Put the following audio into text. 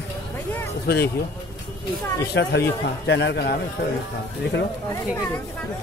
उस पर देखियो, इशरत हबीब खान चैनल का नाम है, इशरत हबीब खान, लिख लो। ठीक है।